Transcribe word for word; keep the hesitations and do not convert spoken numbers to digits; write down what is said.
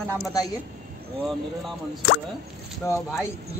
नाम बताइए। मेरा नाम अंशु है। तो भाई।